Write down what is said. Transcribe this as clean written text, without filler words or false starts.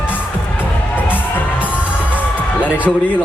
และในช่วงนี้